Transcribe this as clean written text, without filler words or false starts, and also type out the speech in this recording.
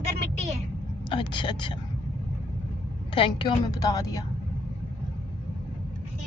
इधर मिट्टी है। अच्छा, thank you, हमें बता दिया।